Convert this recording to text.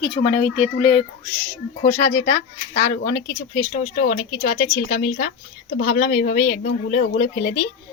কিছু মানে ওই তেঁতুলের খোসা যেটা, তার অনেক কিছু ফেস্টো ফেস্টো অনেক কিছু আছে, ছিলকা মিলকা। তো ভাবলাম এইভাবেই একদম গুলে ওগুলো ফেলে দিই।